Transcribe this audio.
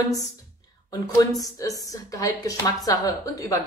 Kunst. Und Kunst ist halt Geschmackssache und über.